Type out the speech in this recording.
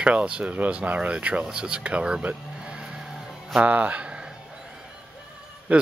Trellises, well, it's not really a trellis, it's a cover, but this